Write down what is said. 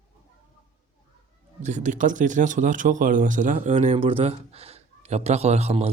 Dikkat getiren sorular çok vardı mesela. Örneğin burada yaprak olarak.